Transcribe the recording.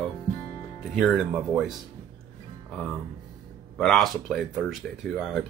You can hear it in my voice. But I also played Thursday too. I only